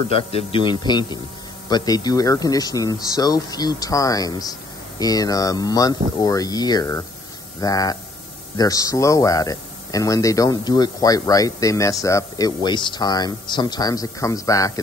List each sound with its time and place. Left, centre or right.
0.1 s speech: left